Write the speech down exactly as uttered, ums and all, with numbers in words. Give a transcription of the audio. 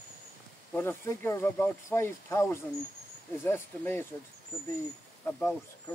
But a figure of about five thousand is estimated to be about correct.